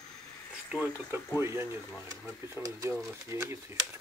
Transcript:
Что это такое, я не знаю. Написано, сделано с яиц, еще.